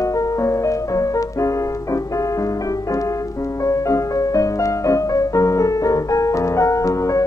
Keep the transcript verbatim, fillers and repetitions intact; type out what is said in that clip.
(no speech)